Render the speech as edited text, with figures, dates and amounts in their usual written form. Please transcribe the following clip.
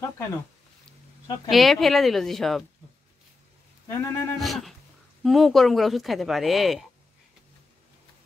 সব কেন সব এ ফেলে দিল যে সব। না না না না না, মুখ গরম করে ওষুধ খাইতে পারে।